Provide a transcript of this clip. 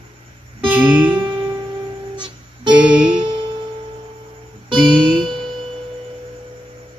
G, A, B,